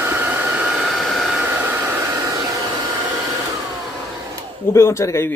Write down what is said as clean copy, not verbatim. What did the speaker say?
500원짜리가.